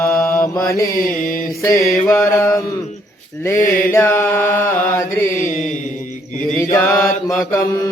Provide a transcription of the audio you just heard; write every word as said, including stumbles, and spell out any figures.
मणिसेवरं Lenyadri गिरिजात्मकं.